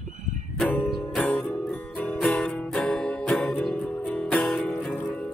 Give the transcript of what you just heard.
(no speech)